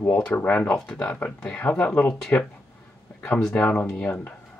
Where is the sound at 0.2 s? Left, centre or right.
Left.